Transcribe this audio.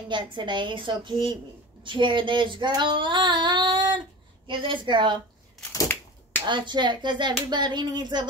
Yet today, so keep cheer this girl on. Give this girl a cheer, because everybody needs a